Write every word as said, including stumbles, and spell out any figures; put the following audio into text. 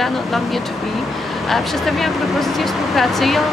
Dla mnie drzwi. Przedstawiłam propozycję współpracy i on